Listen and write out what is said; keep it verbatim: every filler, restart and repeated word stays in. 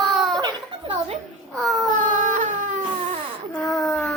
어떻게 똑같이 나오지? 아. 아.